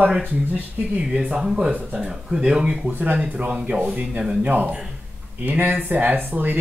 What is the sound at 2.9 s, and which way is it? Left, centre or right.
Speech, right.